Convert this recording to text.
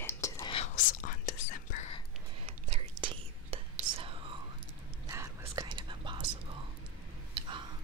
Into the house on December 13th, so that was kind of impossible.